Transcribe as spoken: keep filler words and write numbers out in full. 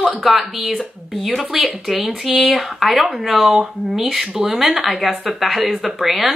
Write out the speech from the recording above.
Got these beautifully dainty, I don't know, Miche Blumen, I guess that that is the brand.